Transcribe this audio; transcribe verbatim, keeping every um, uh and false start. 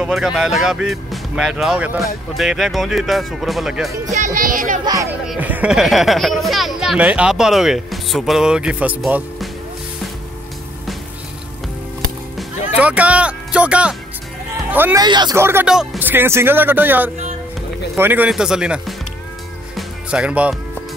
Over का match लगा, अभी मैच ड्रा हो गया था, तो देखते हैं कौन जीतता है। सुपर ओवर लग गया। इंशाअल्लाह ये लोग हारेंगे। इंशाअल्लाह। नहीं, आप हारोगे। सुपर ओवर की फर्स्ट बॉल, चौका चौका, और नहीं यार स्कोर कटो, सिंगल का कटो यार। कोई नहीं कोई नहीं, तसल्ली ना। Second ball.